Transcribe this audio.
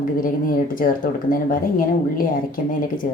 ഇതിലേക്ക് നേരിട്ട് ചേർത്ത് കൊടുക്കുന്നതിന് പകരം ഇങ്ങനെ ഉള്ളി അരയ്ക്കുന്നതിലേക്ക് ചേർത്ത്.